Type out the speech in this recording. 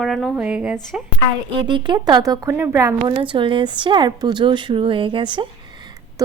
করানো হয়ে গেছে। আর এদিকে ততক্ষণে ব্রাহ্মণও চলে এসছে আর পুজোও শুরু হয়ে গেছে। তো।